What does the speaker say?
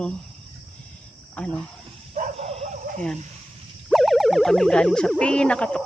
Ano, ayan. Doon kami galing sa pinakatok.